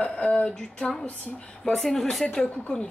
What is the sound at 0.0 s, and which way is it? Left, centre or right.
Speech, left.